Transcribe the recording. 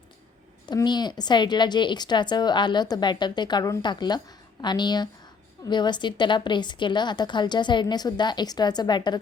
तर मी साईडला जे एक्स्ट्राचं आलं तर बॅटर ते काढून टाकलं आणि व्यवस्थित त्याला प्रेस केलं. आता खालच्या साईडने सुद्धा एक्स्ट्राचं बॅटर.